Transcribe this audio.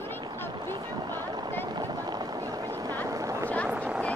A bigger one than the one that we already had, just in case.